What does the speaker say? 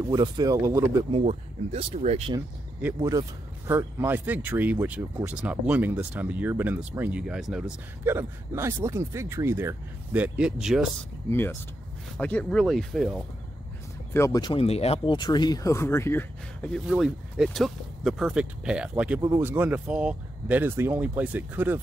Would have fell a little bit more in this direction, it would have hurt my fig tree, which of course it's not blooming this time of year, but in the spring you guys notice I've got a nice looking fig tree there that it just missed. Like it really fell between the apple tree over here. Like it took the perfect path. Like if it was going to fall, that is the only place it could have.